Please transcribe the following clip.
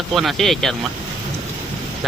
કોના છે અત્યારમાં.